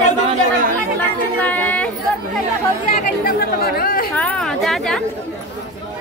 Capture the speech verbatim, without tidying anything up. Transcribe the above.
लग चुका है। हाँ जा जा।